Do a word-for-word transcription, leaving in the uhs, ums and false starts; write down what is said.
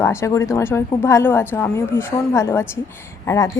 আশা করি তোমরা সবাই খুব ভালো আছো, আমিও ভীষণ ভালো আছি। আর রাধে।